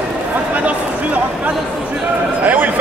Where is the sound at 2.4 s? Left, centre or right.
Right.